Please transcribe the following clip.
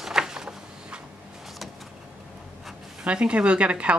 I think I will get a